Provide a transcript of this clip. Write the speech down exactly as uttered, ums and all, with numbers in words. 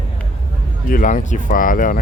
อยู่หลังขี้ฝาแล้วนะ.